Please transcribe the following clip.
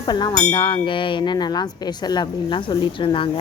இப்போல்லாம் வந்தால் அங்கே என்னென்னலாம் ஸ்பெஷல் அப்படின்லாம் சொல்லிட்டு இருந்தாங்க.